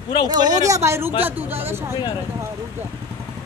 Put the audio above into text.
पूरा ऊपर हो गया भाई, रुक जा तू, ज्यादा शांत, हाँ, रुक जा।